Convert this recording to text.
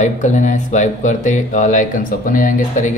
Swipe कर लेना है। स्वाइप करते ही all icons open हो जाएंगे इस तरीके।